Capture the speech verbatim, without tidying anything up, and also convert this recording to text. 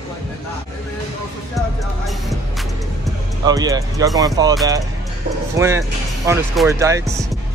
Oh yeah, y'all go and follow that. Flint underscore Dykes.